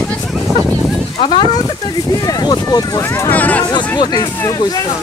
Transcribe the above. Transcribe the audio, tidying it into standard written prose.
А ворота-то где? Вот, вот, вот, вот, вот и с другой стороны.